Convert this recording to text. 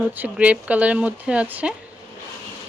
হচ্ছে গ্রেপ কালারের মধ্যে আছে।